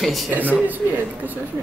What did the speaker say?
Śmieję się, no. Ja się nie śmieję, tylko się uśmiecham.